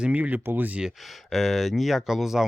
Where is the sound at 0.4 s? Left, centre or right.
Right.